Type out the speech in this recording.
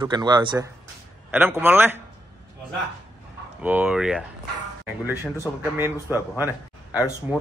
কেনেকুৱা হৈছে? একদম কোমল নে? বঢ়িয়া। ৰেগুলেশ্যনটো চবতকৈ মেইন বস্তু আকৌ, হয় নাই? আৰু স্মুথ।